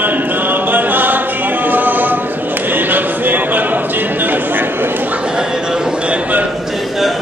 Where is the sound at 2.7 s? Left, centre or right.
Right.